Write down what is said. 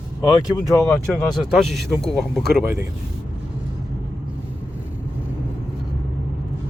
아, 기분 좋아가 저 가서 다시 시동 끄고 한번 걸어봐야 되겠네.